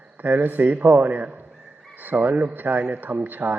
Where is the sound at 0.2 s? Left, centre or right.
Right.